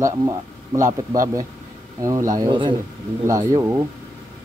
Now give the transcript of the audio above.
Malapit ba, be? Ano, layo rin. Layo, oh.